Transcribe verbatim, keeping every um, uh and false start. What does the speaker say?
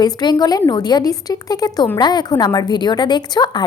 West বেঙ্গলের Nadia district থেকে তোমরা এখন আমার ভিডিওটা দেখছো। আর।